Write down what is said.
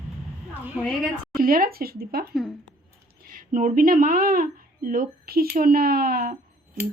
হয়ে গেছে, ক্লিয়ার আছে সুদীপা? হুম। নড়বি না মা, লক্ষ্মী সোনা। তুমি।